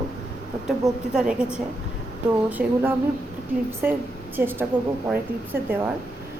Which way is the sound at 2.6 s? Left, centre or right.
Centre.